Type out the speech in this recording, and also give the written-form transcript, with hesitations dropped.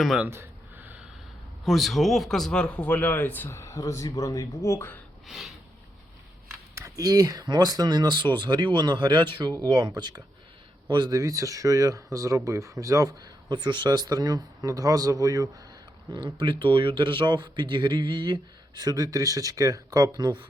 Експеримент. Ось головка зверху валяється, розібраний блок. І масляний насос. Горіло на гарячу лампочка. Ось дивіться, що я зробив. Взяв оцю шестерню над газовою плитою держав, підігрів її. Сюди трішечки капнув.